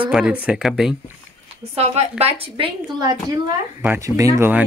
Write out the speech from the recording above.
As paredes secam bem. O sol bate bem do lado de lá. Bate bem do lado.